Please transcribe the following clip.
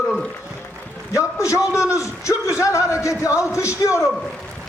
Yapmış olduğunuz şu güzel hareketi alkışlıyorum.